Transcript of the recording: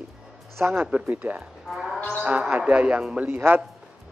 Sangat berbeda. Ada yang melihat.